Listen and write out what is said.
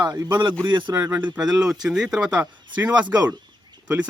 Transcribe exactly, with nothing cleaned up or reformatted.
ఇబ్బందులకు గురి చేస్తున్నటువంటి ప్రజల్లో వచ్చింది. తర్వాత శ్రీనివాస్ గౌడ్ తొలి.